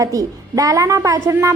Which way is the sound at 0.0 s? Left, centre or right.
Right.